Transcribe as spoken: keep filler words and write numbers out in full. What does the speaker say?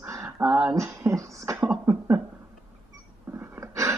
And in Scotland.